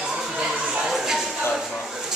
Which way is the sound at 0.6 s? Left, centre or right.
Centre.